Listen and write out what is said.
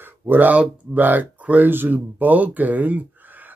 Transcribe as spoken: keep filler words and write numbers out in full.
without that crazy bulking.